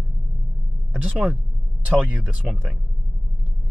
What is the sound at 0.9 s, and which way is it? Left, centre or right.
A man's voice, right.